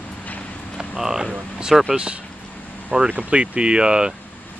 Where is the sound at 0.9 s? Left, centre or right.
Centre.